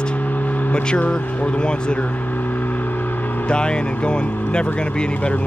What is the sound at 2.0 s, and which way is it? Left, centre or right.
Vehicle, left.